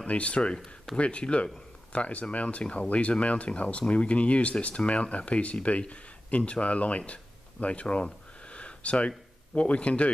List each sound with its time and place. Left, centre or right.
0.0 s speech: left
7.6 s a sound: left
9.5 s speech: left